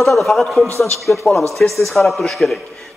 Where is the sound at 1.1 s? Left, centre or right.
Left.